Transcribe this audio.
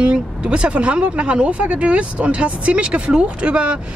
Du bist ja von Hamburg nach Hannover gedüst und hast ziemlich geflucht über